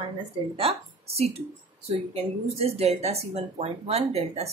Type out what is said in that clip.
Minus delta C2. So you can use this delta C1 0.1, delta